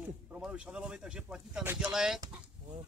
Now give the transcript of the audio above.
Romanovi Šavelovi, takže platí ta neděle.